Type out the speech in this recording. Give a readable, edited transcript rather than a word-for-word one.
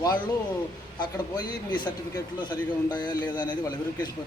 వాళ్ళు అక్కడ పోయి మీ సర్టిఫికేట్లు సరిగా ఉన్నాయా లేదా అనేది వాళ్ళు వెరిఫికేషన్.